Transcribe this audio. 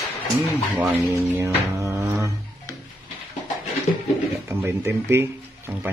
Wanginya. Ya, tambahin tempe.